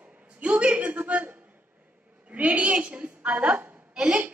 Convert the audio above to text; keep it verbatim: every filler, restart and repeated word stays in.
U V visible radiations अलग,